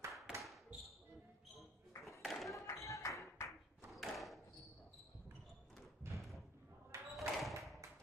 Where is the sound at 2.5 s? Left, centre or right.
Left.